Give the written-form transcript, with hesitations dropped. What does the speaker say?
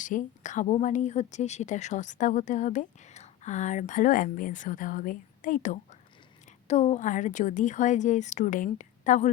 খাবো মানেই হচ্ছে সেটা সস্তা হতে হবে আর ভালো অ্যাম্বিয়েন্স হতে হবে, তাই তো? তো আর যদি হয় যে স্টুডেন্ট, তাহলে।